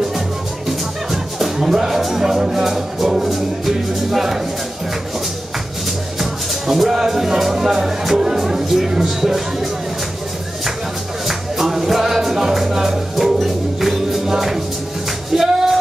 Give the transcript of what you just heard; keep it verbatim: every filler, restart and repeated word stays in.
I'm riding on that boat in the night. I'm riding on that boat in the special. I'm riding on that boat in the night. Yeah.